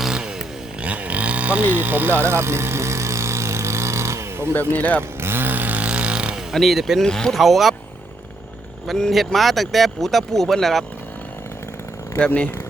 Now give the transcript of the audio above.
ฝั่งนี้ถมแล้วนะครับนี่ ถมแบบนี้แล้วครับ อันนี้จะเป็นผู้เฒ่าครับ มันเฮ็ดมาตั้งแต่ปู่ตาปู่เพิ่นแหละครับ แบบนี้